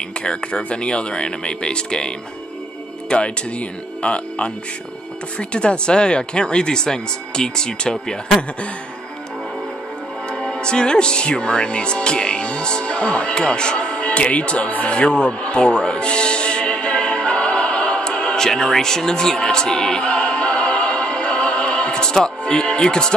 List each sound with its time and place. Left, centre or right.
0.2 s speech: left
10.3 s speech: centre
14.7 s music: left; by 23.1 s centre